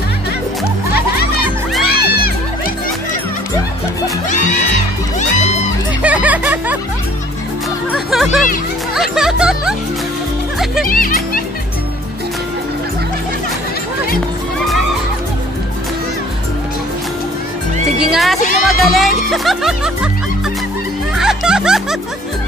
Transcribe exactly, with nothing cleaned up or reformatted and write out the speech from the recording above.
Sige nga, sino magaling?